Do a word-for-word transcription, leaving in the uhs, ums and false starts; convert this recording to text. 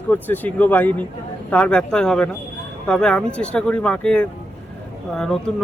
করছে সিংহ বাহিনী, তার ব্যত্যয় হবে না। তবে আমি চেষ্টা করি মাকে নতুন।